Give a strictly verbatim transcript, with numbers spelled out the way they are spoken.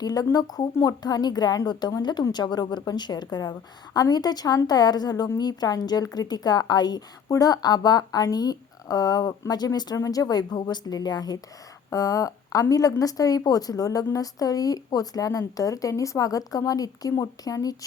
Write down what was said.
लग्न खूप मोठं आणि ग्रँड होतं, म्हणलं तुमच्याबरोबर पण शेअर करावं. आम्ही इथे छान तयार झालो. मी, प्रांजल, कृतिका, आई, पुढं आबा आणि माझे मिस्टर म्हणजे वैभव बसलेले आहेत. आम्ही लग्नस्थळी पोहोचलो. लग्नस्थळी पोचल्यानंतर त्यांनी स्वागत कमान इतकी मोठी आणि.